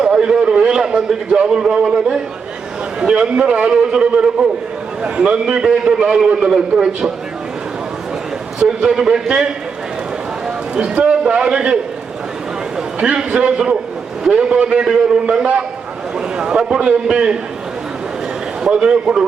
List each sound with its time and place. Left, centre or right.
0.0 s a man's voice: centre
8.5 s a man's voice: centre
10.8 s a man's voice: centre
18.7 s a man's voice: centre